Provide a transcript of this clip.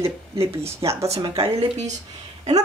Lippies. Ja, dat zijn mijn Kylie lippies. En dat